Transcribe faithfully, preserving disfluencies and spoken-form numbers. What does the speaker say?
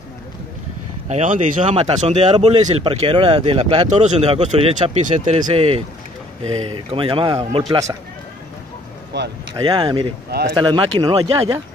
Allá donde hizo esa matazón de árboles, el parqueadero de la Plaza de Toros, donde va a construir el Shopping Center ese, eh, ¿cómo se llama? Mall Plaza. ¿Cuál? Allá, mire, ah, hasta las máquinas, no, allá, allá.